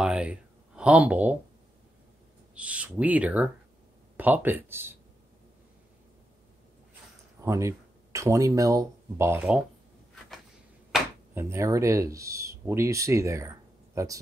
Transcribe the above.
My humble Sweeter Puppets. 120 ml bottle. And there it is. What do you see there? That's